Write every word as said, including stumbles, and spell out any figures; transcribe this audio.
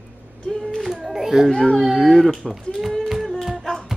Dylan. It's beautiful. Dylan. Oh.